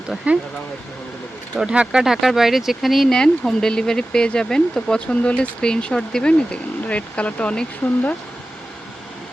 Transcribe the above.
হ্যাঁ, তো ঢাকার বাইরে যেখানেই নেন হোম ডেলিভারি পেয়ে যাবেন। তো পছন্দ হলে স্ক্রিনশট দিবেন। রেড কালারটা অনেক সুন্দর।